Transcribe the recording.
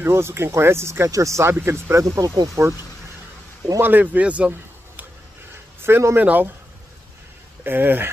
Quem conhece Skechers sabe que eles prezam pelo conforto. Uma leveza fenomenal.